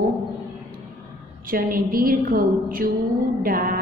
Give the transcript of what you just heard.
ચને દીર્ઘ Chuda.